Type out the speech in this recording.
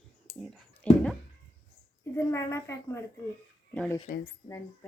ಏನು? ಇದನ್ನ ನಾನೇ ಪ್ಯಾಕ್ ಮಾಡ್ತೀನಿ. ನೋಡಿ ಫ್ರೆಂಡ್ಸ್, ನನ್ನ.